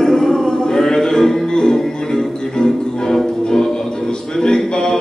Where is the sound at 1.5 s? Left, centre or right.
Left.